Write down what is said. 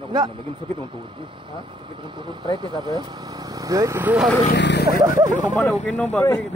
Na. Lagi sakit ang tuhod. Ha? Sakit ang tuhod. Arthritis ako. Jay, kuduha. Kuman ako kinom ba?